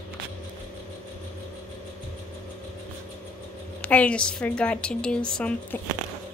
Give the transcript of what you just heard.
I just forgot to do something.